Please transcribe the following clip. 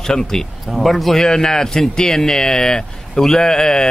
سنتي. برضه هنا ثنتين. ولا.